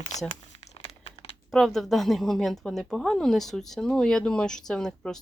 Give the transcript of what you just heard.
Правда, в даний момент вони погано несуться. Ну, я думаю, що це в них просто.